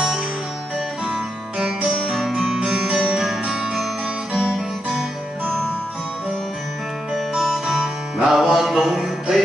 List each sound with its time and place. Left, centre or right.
2.1 s music: centre
7.3 s music: centre
8.5 s a sound: centre